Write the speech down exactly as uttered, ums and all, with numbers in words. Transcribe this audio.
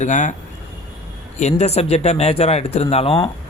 இருக்கேன். எந்த சப்ஜெக்டை மேஜராக எடுத்திருந்தாலும்.